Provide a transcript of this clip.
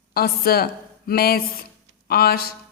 Ası, mez, ar.